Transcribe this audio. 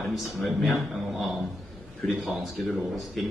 Misfornøyd med enn noen annen puritansk ideologisk ting.